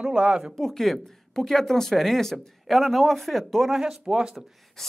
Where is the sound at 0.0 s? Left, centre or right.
Right.